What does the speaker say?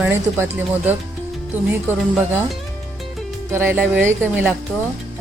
आणि तुपातले मोदक तुम्ही करून बघा, करायला वेळही कमी लागतो.